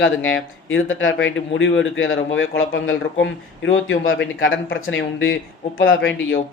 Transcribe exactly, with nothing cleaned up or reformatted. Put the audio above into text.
இருபத்தெட்டாவது பாயிண்ட் முடிவு எடுக்கிறதுல ரொம்பவே குழப்பங்கள் இருக்கும். இருபத்தி ஒன்பதாவது பாயிண்ட் கடன் பிரச்சனை உண்டு. முப்பதாவது பாயிண்ட்.